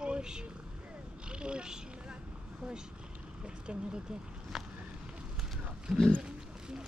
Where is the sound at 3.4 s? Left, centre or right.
Right.